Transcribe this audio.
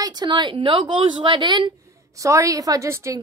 Tonight, no goals let in. Sorry if I just jinxed.